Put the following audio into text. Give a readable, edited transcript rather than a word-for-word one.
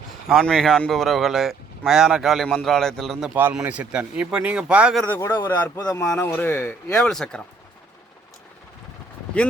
ஆன்மீக அன்பு உறவுகளே, மயான காளி மந்திராலயத்திலிருந்து பால்முனி சித்தன். இப்போ நீங்கள் பார்க்குறது கூட ஒரு அற்புதமான ஒரு ஏவல் சக்கரம். இந்த